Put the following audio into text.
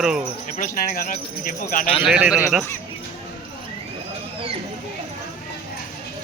ఎప్పుడు వచ్చినా ఆయన చెప్పు. లేట్ అవుతుంది కదా.